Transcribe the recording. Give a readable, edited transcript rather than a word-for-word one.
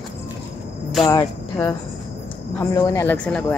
But हम लोगों ने अलग से लगवाया।